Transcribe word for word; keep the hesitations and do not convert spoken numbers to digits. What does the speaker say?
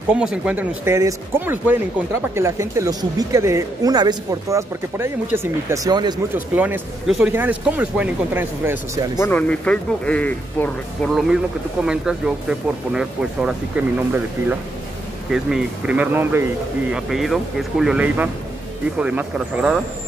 ¿Cómo se encuentran ustedes? ¿Cómo los pueden encontrar para que la gente los ubique de una vez y por todas? Porque por ahí hay muchas imitaciones, muchos clones. Los originales, ¿cómo los pueden encontrar en sus redes sociales? Bueno, en mi Facebook, eh, por, por lo mismo que tú comentas, yo opté por poner pues ahora sí que mi nombre de pila, que es mi primer nombre y, y apellido, que es Julio Leyva, hijo de Máscara Sagrada.